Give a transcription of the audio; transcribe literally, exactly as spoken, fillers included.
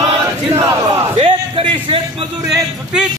शेतकरी शेतमजूर एकजुटीत.